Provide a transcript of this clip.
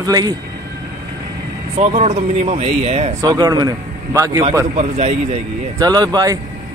लेगी? 100 करोड़ तो मिनिमम है ही है। 100 करोड़ मिनिमम, बाकी ऊपर तो जाएगी ये। चलो बाय।